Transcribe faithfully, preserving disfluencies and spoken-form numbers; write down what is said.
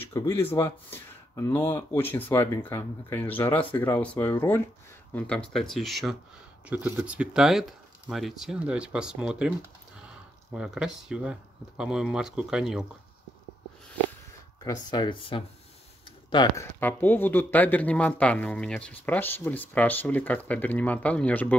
Вылезла, но очень слабенько. Конечно, жара сыграла свою роль. Вон там, кстати, еще что-то доцветает. Смотрите, давайте посмотрим. Ой, а красивая. Это, по-моему, морской конек. Красавица. Так, по поводу табернимонтаны у меня все спрашивали, спрашивали, как табернимонтана. У меня же был